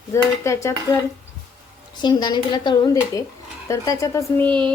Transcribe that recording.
जर त्याच्यात जर शेंगदाणे तिला तळून देते तर त्याच्यातच मी.